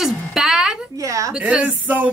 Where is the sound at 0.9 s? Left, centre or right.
Right.